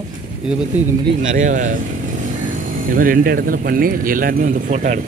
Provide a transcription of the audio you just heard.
இதை பற்றி இது மாதிரி நிறையா இது மாதிரி ரெண்டு இடத்துல பண்ணி எல்லாருமே வந்து ஃபோட்டோ எடுப்பாங்க.